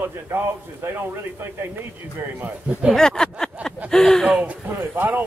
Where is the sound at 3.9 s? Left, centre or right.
Centre.